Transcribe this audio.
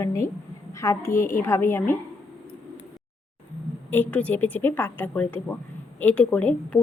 নেই, হাত দিয়ে এভাবেই আমি একটু চেপে চেপে পাতলা করে দেব। এতে করে।